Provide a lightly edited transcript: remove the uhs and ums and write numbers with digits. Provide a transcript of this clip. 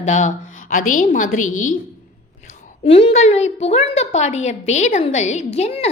அதே மாதிரி உங்களை புகழ்ந்து பாடிய வேதங்கள் என்ன?